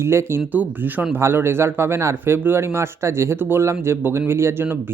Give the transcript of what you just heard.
দিলে কিন্তু ভীষণ ভালো রেজাল্ট পাবেন। আর ফেব্রুয়ারি মাসটা যেহেতু বললাম যে বোগেনভেলিয়ার জন্য